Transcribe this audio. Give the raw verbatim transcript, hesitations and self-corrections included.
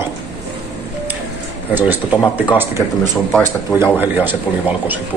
Ja se oli sitten tomaattikastiketta, missä on paistettu jauhelihaa, sipuli, valkosipuli.